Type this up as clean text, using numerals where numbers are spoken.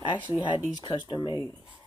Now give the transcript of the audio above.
I actually had these custom made.